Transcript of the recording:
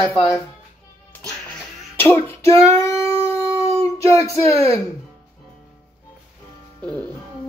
High five. Touchdown, Jackson!